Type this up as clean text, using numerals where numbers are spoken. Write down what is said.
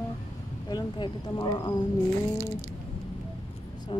Kailan kaya kita maaani? Sana.